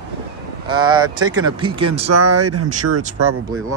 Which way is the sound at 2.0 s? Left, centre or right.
Right.